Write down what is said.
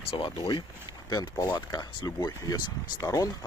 С водой. Тент-палатка с любой из сторон.